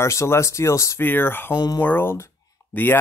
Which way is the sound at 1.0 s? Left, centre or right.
Left.